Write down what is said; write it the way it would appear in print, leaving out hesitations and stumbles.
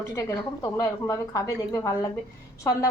রুটিটা কীরকম, তোমরা এরকমভাবে খাবে, দেখবে ভালো লাগবে। সন্ধ্যা।